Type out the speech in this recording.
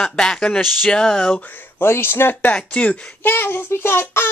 Back on the show. Well, you snuck back too. Yeah, that's because.